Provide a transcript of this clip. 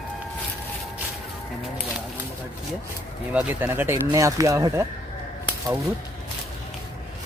හැමෝම බලාගන්න කට්ටිය මේ වගේ තැනකට එන්නේ අපි ආවට කවුරුත්.